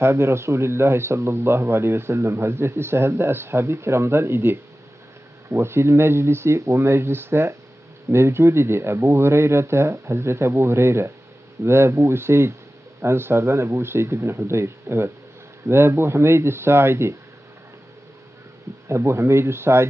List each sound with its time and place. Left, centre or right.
0.0 s speech: right
18.9 s speech: right